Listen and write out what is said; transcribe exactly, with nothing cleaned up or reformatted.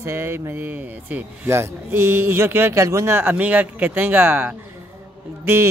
Sí, me di, sí. Ya. Y, y yo quiero que alguna amiga que tenga. Di.